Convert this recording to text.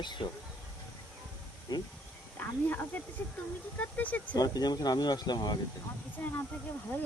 এসছো? আমি হাওয়া খেতে এসেছি, তুমি কি করতে এসেছো? তোমার পিছনে পিছনে আমিও আসলাম হাওয়া খেতে। আমার পিছনে না থাকে ভালো।